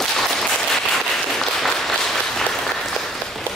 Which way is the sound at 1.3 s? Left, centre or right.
Centre.